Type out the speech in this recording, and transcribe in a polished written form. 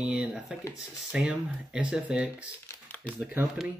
And I think it's SamSFX is the company.